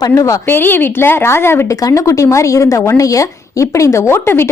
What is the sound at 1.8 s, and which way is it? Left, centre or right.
A woman's voice, left.